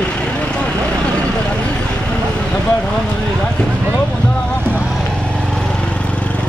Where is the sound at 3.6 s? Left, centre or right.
Centre.